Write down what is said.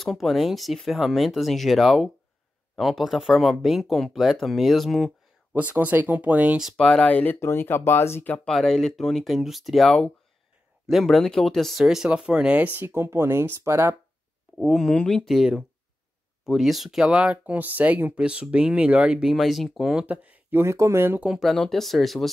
Componentes e ferramentas em geral. É uma plataforma bem completa mesmo. Você consegue componentes para a eletrônica básica, para a eletrônica industrial. Lembrando que a UTSource ela fornece componentes para o mundo inteiro. Por isso que ela consegue um preço bem melhor e bem mais em conta. E eu recomendo comprar na UTSource.